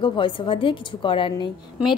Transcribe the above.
Voice over দিয়ে কিছু করার নেই। মেয়েটা।